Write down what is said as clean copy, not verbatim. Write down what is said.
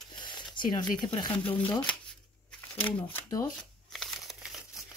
Si nos dice, por ejemplo, un 2, 1, 2.